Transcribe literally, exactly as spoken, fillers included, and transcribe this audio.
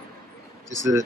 就是。